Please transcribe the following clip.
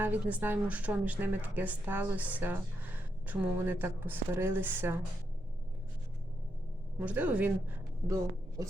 Навіть не знаємо, що між ними таке сталося, чому вони так посварилися. Можливо, він до